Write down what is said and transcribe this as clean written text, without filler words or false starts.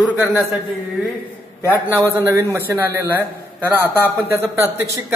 दूर करण्यासाठी VVPAT नावाचं नवीन मशीन आलेलं आहे. तर आता आपण त्याचं प्रात्यक्षिक.